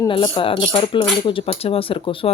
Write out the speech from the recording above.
நல்லா அந்த பருப்பில் வந்து கொஞ்சம் பச்சை வாசம் இருக்கும். ஸோ.